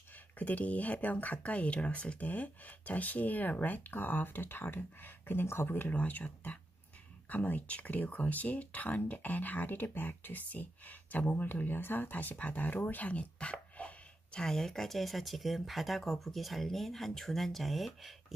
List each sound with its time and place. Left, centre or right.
0.4 s speech: left
14.4 s speech: centre